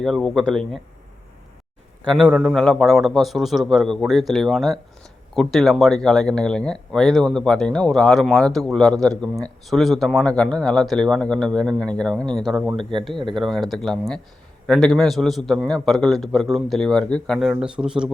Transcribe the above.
ஊக்கத்துலைங்க. கன்று ரெண்டும் நல்லா படபடப்பாக சுறுசுறுப்பாக இருக்கக்கூடிய தெளிவான குட்டி லம்பாடி காளை கன்றுகளுங்க. வயது வந்து பார்த்திங்கன்னா ஒரு 6 மாதத்துக்கு உள்ளார தான் இருக்குங்க. சுழி சுத்தமான கன்று, நல்லா தெளிவான கன்று வேணும்னு நினைக்கிறவங்க நீங்கள் தொடர்பு கொண்டு கேட்டு எடுக்கிறவங்க எடுத்துக்கலாமுங்க. ரெண்டுக்குமே சுழி சுத்தமுங்க. பற்கள் 8 பற்களும் தெளிவாக இருக்குது. கன்று ரெண்டு சுறுசுறுப்பு.